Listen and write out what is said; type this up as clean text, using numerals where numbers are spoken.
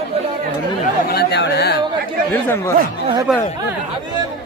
Nelson.